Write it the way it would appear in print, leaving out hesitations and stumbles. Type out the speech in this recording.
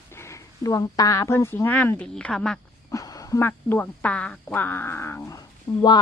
ดวงตาเพิ่นสีงามดีค่ะ มักดวงตากวาง ว้